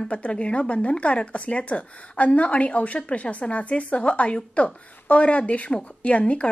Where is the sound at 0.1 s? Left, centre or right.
Left.